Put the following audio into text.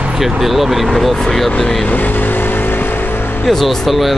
Che dell'opening mi può fregare di meno. Io sono Stallone.